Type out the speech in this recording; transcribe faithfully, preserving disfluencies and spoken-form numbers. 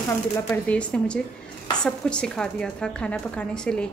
अल्हम्दुलिल्लाह परदेस ने मुझे सब कुछ सिखा दिया था, खाना पकाने से लेकर।